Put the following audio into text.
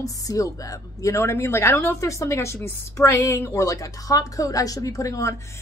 Seal them. You know what I mean? Like, I don't know if there's something I should be spraying or like a top coat I should be putting on.